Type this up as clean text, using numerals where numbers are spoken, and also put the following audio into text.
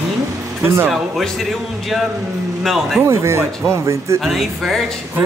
Tipo assim, hoje seria um dia não, né? Vamos ver, vamos ver. Aí inverte.